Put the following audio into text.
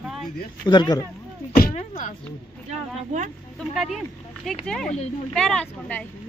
उधर करो। तुमका दिन ठीक है पैरास।